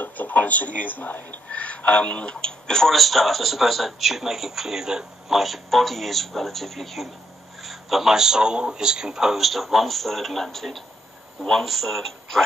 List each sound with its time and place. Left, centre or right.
0.0 s speech: left
1.5 s speech: left; by 12.4 s centre